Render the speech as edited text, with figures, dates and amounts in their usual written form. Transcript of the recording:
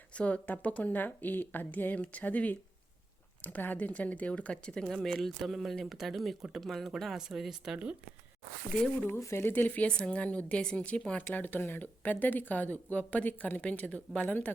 So తప్పకుండా ఈ అధ్యాయం చదివి ప్రార్థించండి. దేవుడు ఖచ్చితంగా మేలులతో మిమ్మల్ని నింపుతాడు, మీ కుటుంబాలను కూడా ఆశీర్వదిస్తాడు. దేవుడు ఫిలదెల్ఫియా సంఘాన్ని ఉద్దేశించి మాట్లాడుతున్నాడు. పెద్దది కాదు, గొప్పది కనిపించదు, బలం.